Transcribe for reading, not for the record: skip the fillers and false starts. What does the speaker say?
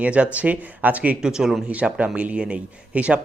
যাচ্ছে। আজকে একটু চলুন হিসাবটা মিলিয়ে নেই। হিসাব।